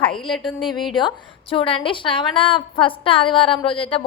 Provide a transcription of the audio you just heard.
Highlight ఉంది video చూడండి. శ్రావణ first ఆదివారం రోజు అయితే.